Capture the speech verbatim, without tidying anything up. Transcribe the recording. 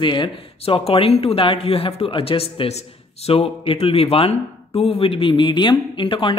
There. So according to that you have to adjust this. So it will be one, two will be medium intercondylar.